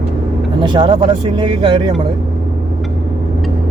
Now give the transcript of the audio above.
അങ്ങനെ ഷാറ ഫലസ്തീനിലേക്ക് കയറി നമ്മൾ.